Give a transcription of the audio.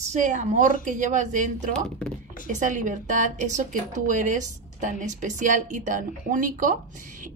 Ese amor que llevas dentro, esa libertad, eso que tú eres tan especial y tan único.